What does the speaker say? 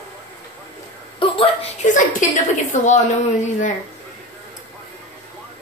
Oh, what? He was like pinned up against the wall and no one was even there.